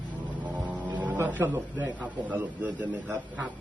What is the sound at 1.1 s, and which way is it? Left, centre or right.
Speech, right.